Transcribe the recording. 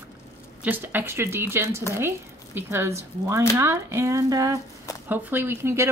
Just extra degen today, because why not? And hopefully we can get